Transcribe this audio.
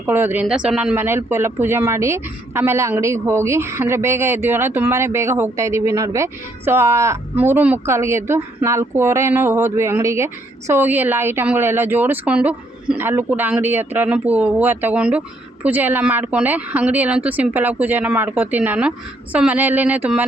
ಮಾಡ್ಕೊಳ್ಳೋದ್ರಿಂದ. ಸೊ ನಾನು ಮನೇಲಿ ಎಲ್ಲ ಪೂಜೆ ಮಾಡಿ ಆಮೇಲೆ ಅಂಗಡಿಗೆ ಹೋಗಿ, ಅಂದರೆ ಬೇಗ ಎದ್ದಿವಲ್ಲ, ತುಂಬಾ ಬೇಗ ಹೋಗ್ತಾಯಿದ್ದೀವಿ ನಡುವೆ. ಸೊ 3:45ಗೆ ಎದ್ದು 4:30 ಏನೋ ಹೋದ್ವಿ ಅಂಗಡಿಗೆ. ಸೊ ಹೋಗಿ ಎಲ್ಲ ಐಟಮ್ಗಳೆಲ್ಲ ಜೋಡಿಸ್ಕೊಂಡು, ಅಲ್ಲೂ ಕೂಡ ಅಂಗಡಿ ಹತ್ರನೂ ಹೂವು ತಗೊಂಡು ಪೂಜೆ ಎಲ್ಲ ಮಾಡಿಕೊಂಡೆ. ಅಂಗಡಿಯಲ್ಲಂತೂ ಸಿಂಪಲಾಗಿ ಪೂಜೆನ ಮಾಡ್ಕೋತೀನಿ ನಾನು. ಸೊ ಮನೆಯಲ್ಲೇ ತುಂಬಾ.